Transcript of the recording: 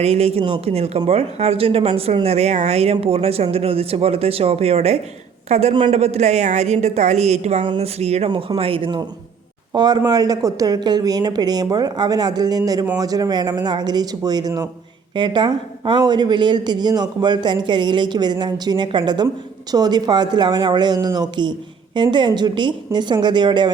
വഴിയിലേക്ക് നോക്കി നിൽക്കുമ്പോൾ അർജുന്റെ മനസ്സിൽ നിറയെ 1000 പൂർണ്ണചന്ദ്രൻ ഉദിച്ച പോലത്തെ ശോഭയോടെ കതിർ മണ്ഡപത്തിലായി ആര്യന്റെ താലി ഏറ്റുവാങ്ങുന്ന സ്ത്രീയുടെ മുഖമായിരുന്നു. ഓർമ്മകളുടെ കുത്തൊഴുക്കിൽ വീണ് പിടയുമ്പോൾ അവൻ അതിൽ നിന്നൊരു മോചനം വേണമെന്ന് ആഗ്രഹിച്ചു പോയിരുന്നു. ഏട്ടാ, ആ ഒരു വിളിയിൽ തിരിഞ്ഞു നോക്കുമ്പോൾ തനിക്കരികിലേക്ക് വരുന്ന അഞ്ജുവിനെ കണ്ടതും ചോദ്യഭാവത്തിൽ അവൻ അവളെ ഒന്ന് നോക്കി. എന്തേ അഞ്ജുട്ടി? നിസ്സംഗതയോടെ അവൻ.